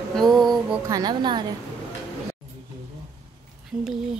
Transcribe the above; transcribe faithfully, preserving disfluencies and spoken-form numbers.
वो वो खाना बना रहे हैं।